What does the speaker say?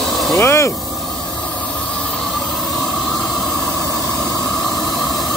Whoa!